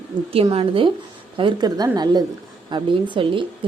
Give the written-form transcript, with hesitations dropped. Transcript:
முக்கியமானது, தவிர்க்கிறது தான் நல்லது அப்படின்னு சொல்லி.